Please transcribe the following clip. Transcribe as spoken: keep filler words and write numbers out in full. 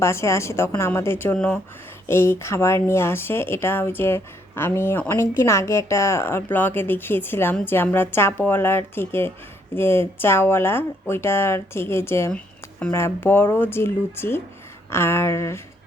বাসায় আসে তখন আমাদের জন্য এই খাবার নিয়ে আসে। এটা ওই যে আমি অনেক দিন আগে একটা ব্লগে দেখিয়েছিলাম যে আমরা চাপওয়ালার থেকে, যে চাওয়ালা ওইটার থেকে যে আমরা বড় যে লুচি আর।